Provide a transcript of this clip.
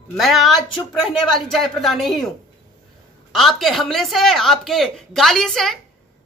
मैं आज चुप रहने वाली जयप्रदा नहीं हूं। आपके हमले से, आपके गाली से।